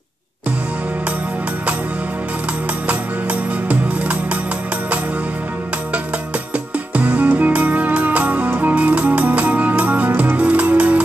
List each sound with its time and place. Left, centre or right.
2.9 s music: right
6.9 s music: right